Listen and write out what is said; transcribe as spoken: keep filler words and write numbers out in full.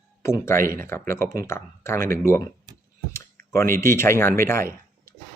พุ่งไกลนะครับ แล้วก็พุ่งต่ำข้างละหนึ่งดวง กรณีที่ใช้งานไม่ได้